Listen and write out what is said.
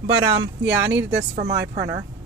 But yeah, I needed this for my printer.